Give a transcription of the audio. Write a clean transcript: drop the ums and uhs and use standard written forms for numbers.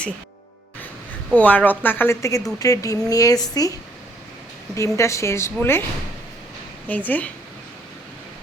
ও আর রত্নাখালের থেকে দুটো ডিম নিয়ে এসেছি, ডিমটা শেষ বলে এই যে।